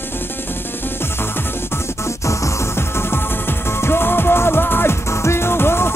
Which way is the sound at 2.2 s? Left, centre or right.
Left.